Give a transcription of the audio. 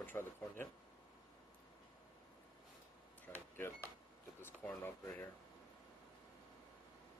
Haven't tried the corn yet. Try to get this corn up right here.